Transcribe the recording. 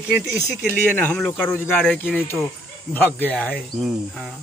इसी के लिए ना हम लोग का रोजगार है कि नहीं तो भग गया है। हाँ।